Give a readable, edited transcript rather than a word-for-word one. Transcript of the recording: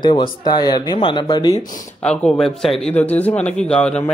వస్తాయని మనబడి ఒక వెబ్సైట్. ఇది వచ్చేసి మనకి గవర్నమెంట్.